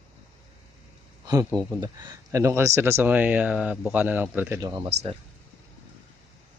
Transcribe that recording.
Pupunta. Ano kasi sila sa may bukana ng Pretel, mga master.